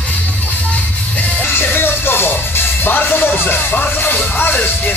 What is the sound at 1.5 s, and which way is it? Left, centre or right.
Music, left.